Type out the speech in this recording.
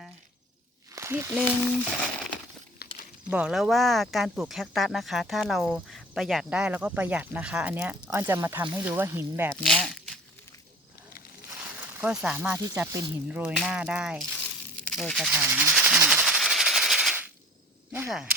นิดนึง บอกแล้วว่าการปลูกแคคตัสนะคะ ถ้าเราประหยัดได้เราก็ประหยัดนะคะ อันเนี้ยอ้อนจะมาทำให้ดูว่าหินแบบเนี้ย ก็สามารถที่จะเป็นหินโรยหน้าได้ โรยกระถาง เนี่ยค่ะ